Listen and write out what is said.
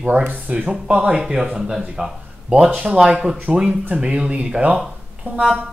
Works, 효과가 있대요, 전단지가. Much like a joint mailing이니까요. 통합.